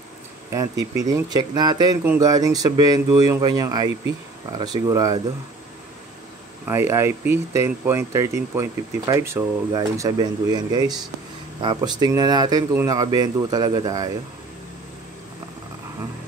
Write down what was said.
Yan, TP-Link. Check natin kung galing sa Vendoo yung kanyang IP para sigurado. My IP 10.13.55. So galing sa Vendoo yan, guys. Tapos tingnan natin kung naka-Vendoo talaga tayo.